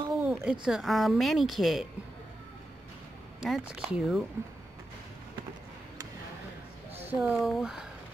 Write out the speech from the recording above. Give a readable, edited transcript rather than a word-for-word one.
Oh, it's a mani kit. That's cute. So.